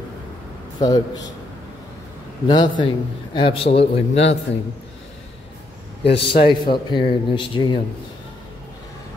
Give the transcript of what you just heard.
Folks. Nothing, absolutely nothing is safe up here in this gym.